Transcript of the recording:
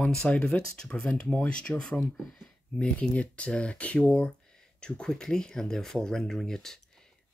One side of it to prevent moisture from making it cure too quickly and therefore rendering it